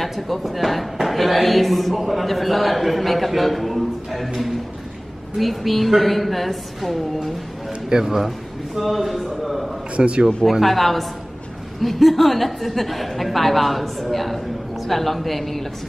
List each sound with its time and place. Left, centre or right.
0.0 s a man's voice: centre
7.9 s a man's voice: centre
9.9 s a man's voice: right
10.2 s a man's voice: centre